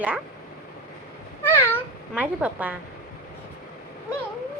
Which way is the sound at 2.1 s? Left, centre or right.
Centre.